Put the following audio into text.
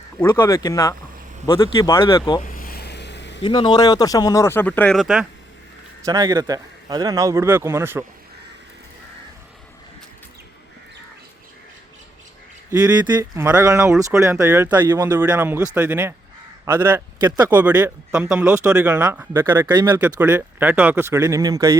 ಉಳ್ಕೋಬೇಕಿನ್ನ, ಬದುಕಿ ಬಾಳಬೇಕು. ಇನ್ನೂ 150 ವರ್ಷ 300 ವರ್ಷ ಬಿಟ್ಟರೆ ಇರುತ್ತೆ, ಚೆನ್ನಾಗಿರುತ್ತೆ. ಆದರೆ ನಾವು ಬಿಡಬೇಕು ಮನುಷ್ಯರು. ಈ ರೀತಿ ಮರಗಳನ್ನ ಉಳಿಸ್ಕೊಳ್ಳಿ ಅಂತ ಹೇಳ್ತಾ ಈ ಒಂದು ವಿಡಿಯೋನ ಮುಗಿಸ್ತಾ ಇದ್ದೀನಿ. ಆದರೆ ಕೆತ್ತಕ್ಕೆ ಹೋಗಬೇಡಿ. ತಮ್ಮ ತಮ್ಮ ಲವ್ ಸ್ಟೋರಿಗಳನ್ನ ಬೇಕಾದ್ರೆ ಕೈ ಮೇಲೆ ಕೆತ್ಕೊಳ್ಳಿ, ಟ್ಯಾಟೋ ಹಾಕಿಸ್ಕೊಳ್ಳಿ ನಿಮ್ಮ ನಿಮ್ಮ ಕೈ.